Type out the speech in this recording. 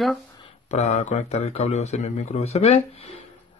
Para conectar el cable USB micro USB.